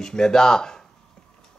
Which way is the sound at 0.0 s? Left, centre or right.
Centre.